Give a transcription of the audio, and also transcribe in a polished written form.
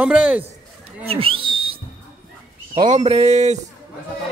Hombres. Hombres.